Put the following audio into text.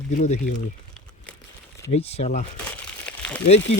দিল দেখি হবে। এই শালা, এই কি?